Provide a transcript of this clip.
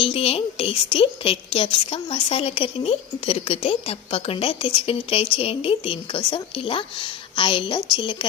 Healthy and tasty red capsicum masala కర్రీని దొరికితే తప్పకుండా తెచ్చుకుని ట్రై చేయండి. దీనికోసం ఇలా ఆయిల్లో జీలకర్ర.